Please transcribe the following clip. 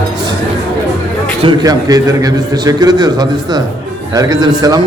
Türkiye'm Catering'e biz teşekkür ediyoruz Halil Usta. Herkese bir selam.